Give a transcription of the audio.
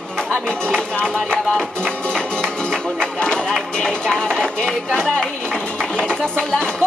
A mi prima María va con el caray, que caray, que caray. Estas son las